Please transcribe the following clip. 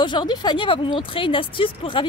Aujourd'hui, Fanny va vous montrer une astuce pour raviver.